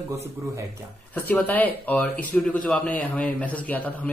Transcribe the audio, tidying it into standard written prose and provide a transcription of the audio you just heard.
Gossip गुरु है क्या? सच्ची बताए, और इस वीडियो को जब आपने हमें मैसेज किया था तो हमने।